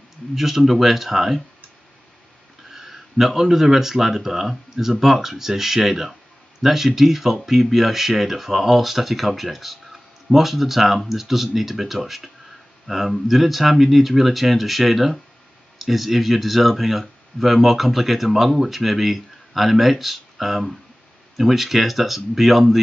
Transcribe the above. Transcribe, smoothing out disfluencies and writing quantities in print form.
just under waist high. Now under the red slider bar is a box which says shader. That's your default PBR shader for all static objects. Most of the time this doesn't need to be touched. The only time you need to really change a shader is if you're developing a very more complicated model which maybe animates, in which case that's beyond.